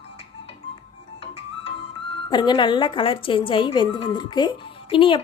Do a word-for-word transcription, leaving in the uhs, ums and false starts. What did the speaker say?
பாருங்கள், நல்லா colour change ஆகி வெந்து வந்திருக்கு. இனி.